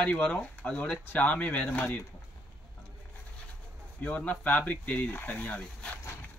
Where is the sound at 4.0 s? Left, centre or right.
Centre.